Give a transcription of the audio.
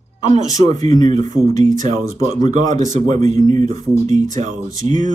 I'm not sure if you knew the full details, but regardless of whether you knew the full details, you